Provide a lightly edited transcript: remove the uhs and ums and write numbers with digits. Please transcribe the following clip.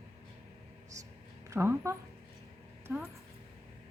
Справа та.